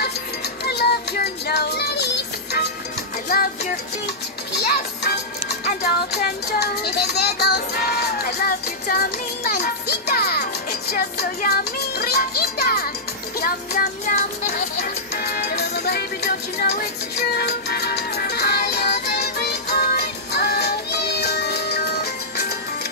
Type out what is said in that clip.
I love your nose. Nariz. I love your feet. Pies. And all 10 toes. Dedos. I love your tummy. Pancita. It's just so yummy. Riquita. Yum, yum, yum. Baby, don't you know it's true? I love every part of you.